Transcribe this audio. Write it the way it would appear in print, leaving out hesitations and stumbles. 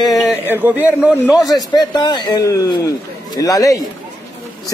El gobierno no respeta la ley.